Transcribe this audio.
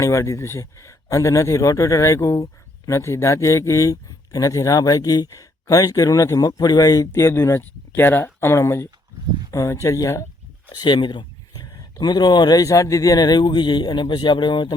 વાર દીધું છે. અંદર નથી રોટોવેટર રાખ્યું, નથી દાંતી હાંકી કે નથી રાપ હાંકી, કંઈ જ કર્યું નથી. મગફળી વાવી તે દુના ક્યારા હમણાં જ ચરિયા છે મિત્રો. તો મિત્રો, રહી છાંટ દીધી અને રહી ઉગી જઈ અને પછી આપણે.